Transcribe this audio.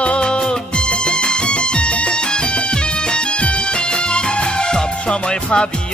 সব সময় ভাবি।